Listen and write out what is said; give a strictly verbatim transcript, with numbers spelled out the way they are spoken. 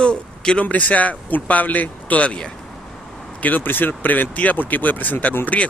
Que el hombre sea culpable todavía. Quedó en prisión preventiva porque puede presentar un riesgo.